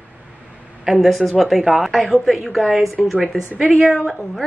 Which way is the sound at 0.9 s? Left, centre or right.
Centre.